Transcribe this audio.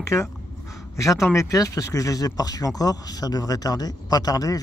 J'attends mes pièces parce que je les ai pas reçues encore. Ça devrait tarder, pas tarder.